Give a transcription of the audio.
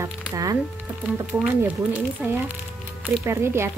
Siapkan tepung-tepungan ya bun, ini saya prepare-nya di atas.